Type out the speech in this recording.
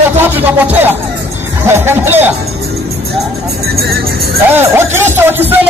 Tatu itapotea. Endelea. Wakristo wakisema.